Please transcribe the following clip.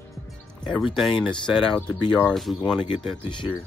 Everything that's set out to be ours, we want to get that this year.